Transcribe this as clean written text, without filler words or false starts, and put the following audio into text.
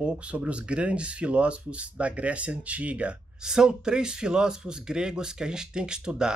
Pouco sobre os grandes filósofos da Grécia Antiga. São três filósofos gregos que a gente tem que estudar.